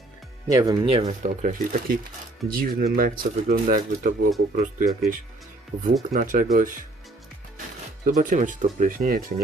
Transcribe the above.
Nie wiem, jak to określić. Taki dziwny mech, co wygląda, jakby to było po prostu jakieś włókna czegoś. Zobaczymy, czy to pleśnieje, czy nie.